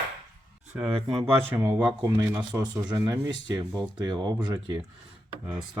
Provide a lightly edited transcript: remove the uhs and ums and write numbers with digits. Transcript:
Все, як ми бачимо, вакуумний насос уже на місці, болти обжаті.